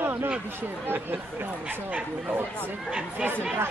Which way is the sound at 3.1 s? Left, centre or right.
Right.